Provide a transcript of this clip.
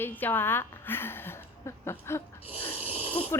좋아.